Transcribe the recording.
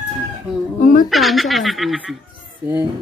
Ang mata, saan?